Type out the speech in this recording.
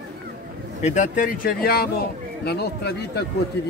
E da te riceviamo la nostra vita quotidiana.